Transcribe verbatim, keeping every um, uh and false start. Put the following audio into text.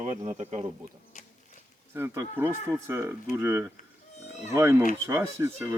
Проведена така робота. Це не так просто, це дуже гайно в часі, це.